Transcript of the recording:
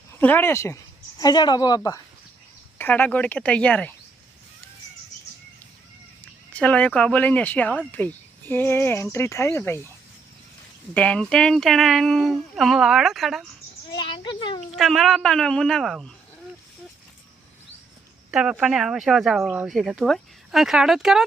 જાડે છે આ જાડો આબો બાબા ખાડા ગોળ કે તૈયાર હે. ચલો, એક આબો લઈને હસી આવો જ ભાઈ. એ એન્ટ્રી થાય ભાઈ. ડેન ટેન ટેન. અમે વાળો ખાડા તમારો આવવાનો, હું ના વાવું. તારા પપ્પાને આમાં સેવા જાળવા આવશે થતું હોય અને ખાડો જ કરો.